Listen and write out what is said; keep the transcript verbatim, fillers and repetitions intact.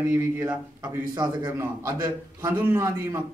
ගනීවි කියලා අපි විශ්වාස කරනවා. අද හඳුන්වා දීමක්.